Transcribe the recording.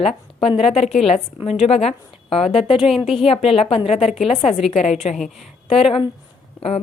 15 तारखेलाच, म्हणजे बघा, दत्त जयंती ही आपल्याला 15 तारखेला साजरी करायची आहे. तर.